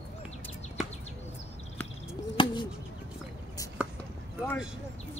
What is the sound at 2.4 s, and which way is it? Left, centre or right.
Bird, left.